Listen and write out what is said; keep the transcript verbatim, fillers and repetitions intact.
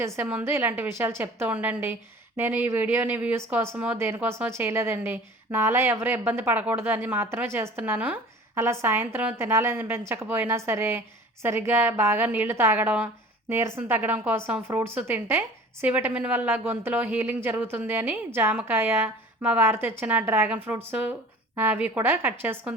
చేసే ముందు ఇలాంటి విషయాలు చెప్తూ ఉండండి. నేను ఈ వీడియోని వ్యూస్ కోసమో దేనికోసమో చేయలేదండి. నాలా ఎవరు ఇబ్బంది పడకూడదు అని మాత్రమే చేస్తున్నాను. అలా సాయంత్రం తినాలనిపించకపోయినా సరే సరిగ్గా బాగా నీళ్లు తాగడం, నీరసం తగ్గడం కోసం ఫ్రూట్స్ తింటే సి విటమిన్ వల్ల గొంతులో హీలింగ్ జరుగుతుంది అని జామకాయ, మా వారు తెచ్చిన డ్రాగన్ ఫ్రూట్స్ అవి కూడా కట్ చేసుకుని.